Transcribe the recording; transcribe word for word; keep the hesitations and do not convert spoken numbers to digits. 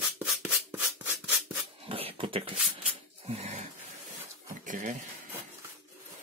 Потекли. Окей.